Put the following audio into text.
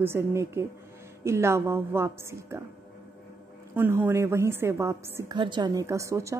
गुजरने के अलावा वापसी का। उन्होंने वहीं से वापसी घर जाने का सोचा।